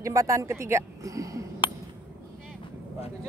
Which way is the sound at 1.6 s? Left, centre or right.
Left.